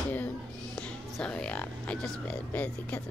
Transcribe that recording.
Soon. So yeah, I just been busy because